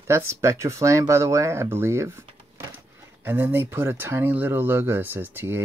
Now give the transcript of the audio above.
That's Spectraflame, by the way, I believe. And then they put a tiny little logo that says TA